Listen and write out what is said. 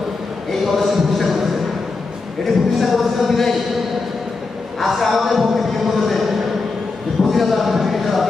এই কলেজটি প্রতিষ্ঠা করেছিলেন। এটি প্রতিষ্ঠা করেছিলেন বিধায় আজকে আমাদের পক্ষে বিএম কলেজে 25,000 25,000।